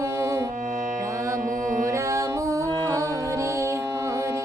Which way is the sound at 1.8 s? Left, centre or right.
Right.